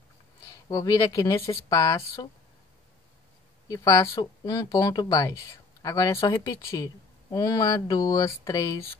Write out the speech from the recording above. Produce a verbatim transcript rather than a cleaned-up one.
Vou vir aqui nesse espaço e faço um ponto baixo. Agora é só repetir. Uma, duas, três,